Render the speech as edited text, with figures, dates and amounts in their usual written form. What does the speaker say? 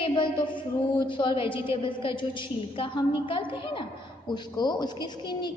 तो फ्रूट्स और वेजिटेबल्स का जो छिलका हम निकालते हैं ना, उसको उसकी स्किन।